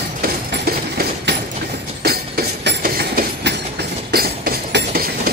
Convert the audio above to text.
(no speech)